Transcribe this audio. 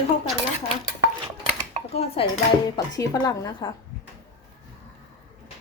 เข้ากันนะคะ แล้วก็ใส่ใบผักชีฝรั่งนะคะ